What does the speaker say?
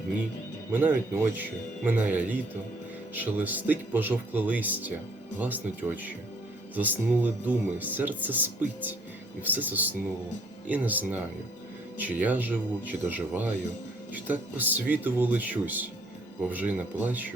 Дні, минають ночі, минає літо, шелестить пожовкле листя, гаснуть очі, заснули думи, серце спить, і все заснуло, і не знаю, чи я живу, чи доживаю, чи так по світу волочусь, бо вже й не плачу.